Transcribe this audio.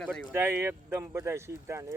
બધા એકદમ બધા સીધા ને.